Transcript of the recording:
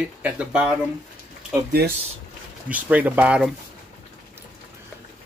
At the bottom of this, you spray the bottom.